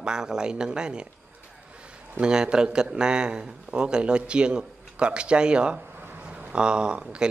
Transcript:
បាលកន្លែងហ្នឹងដែរនេះហ្នឹងហើយត្រូវគិតណាអូកៃលោជាងគាត់ខ្ចីហ៎អគេ។